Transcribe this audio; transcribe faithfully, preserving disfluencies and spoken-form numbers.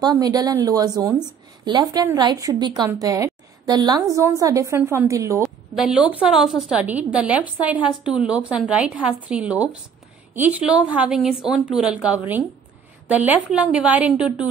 Upper, middle and lower zones. Left and right should be compared. The lung zones are different from the lobe. The lobes are also studied. The left side has two lobes and right has three lobes, each lobe having its own pleural covering. The left lung divided into two.